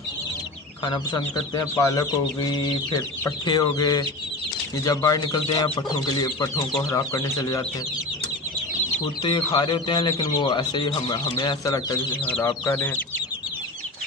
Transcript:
खाना पसंद करते हैं। पालक हो गई, फिर पट्ठे हो गए। ये जब बाहर निकलते हैं पट्ठों के लिए, पट्ठों को ख़राब करने चले जाते हैं। खुद तो ये खा रहे होते हैं, लेकिन वो ऐसे ही हमें ऐसा लगता है जैसे ख़राब कर रहे हैं।